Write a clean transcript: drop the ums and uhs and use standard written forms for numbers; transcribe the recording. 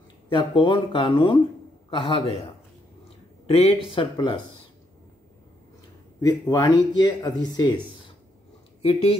या कौन कानून कहा गया? ट्रेड सरप्लस, वाणिज्य अधिशेष। It is.